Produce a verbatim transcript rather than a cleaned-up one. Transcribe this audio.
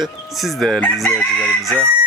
Siz değerli izleyicilerimize.